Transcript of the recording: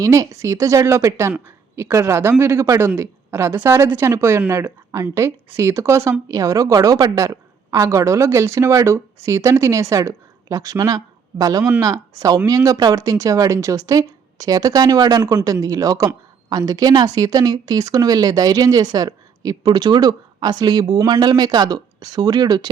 నేనే సీత జడలో పెట్టాను. ఇక్కడ రథం విరిగిపడుంది. రథసారథి చనిపోయి ఉన్నాడు. అంటే సీత కోసం ఎవరో గొడవ పడ్డారు. ఆ గొడవలో గెలిచినవాడు సీతను తినేశాడు. లక్ష్మణ, బలమున్న సౌమ్యంగా ప్రవర్తించేవాడిని చూస్తే చేతకానివాడు అనుకుంటుంది ఈ లోకం. అందుకే నా సీతని తీసుకుని వెళ్ళే ధైర్యం చేశారు. ఇప్పుడు చూడు, అసలు ఈ భూమండలమే కాదు, సూర్యుడు.